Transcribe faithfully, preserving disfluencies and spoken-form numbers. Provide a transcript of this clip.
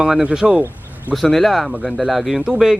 Mga nagsoshow, gusto nila maganda lagi yung tubig.